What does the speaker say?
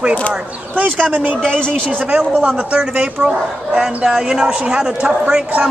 Sweetheart. Please come and meet Daisy. She's available on the 3rd of April, and you know, she had a tough break some.